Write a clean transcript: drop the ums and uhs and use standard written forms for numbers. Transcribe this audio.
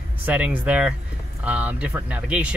Settings there, different navigation.